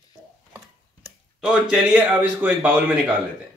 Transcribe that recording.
तो चलिए अब इसको एक बाउल में निकाल लेते हैं।